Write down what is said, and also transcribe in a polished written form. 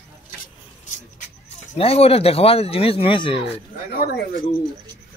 ନାଇଁ ଗୋ, ଏଟା ଦେଖବାର ଜିନିଷ ନୁହେଁ ସେ।